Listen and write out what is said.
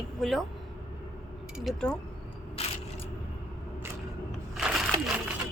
গুলো দুটো।